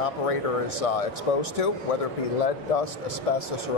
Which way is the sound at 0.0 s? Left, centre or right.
Left.